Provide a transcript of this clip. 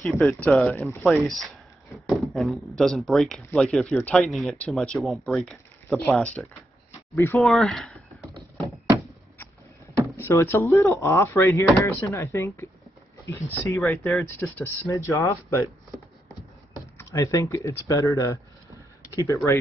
Keep it in place and doesn't break. Like if you're tightening it too much, it won't break the plastic. Before, so it's a little off right here, Harrison. I think you can see right there, it's just a smidge off, but I think it's better to keep it right.